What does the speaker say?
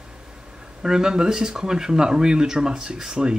And remember, this is coming from that really dramatic sleeve.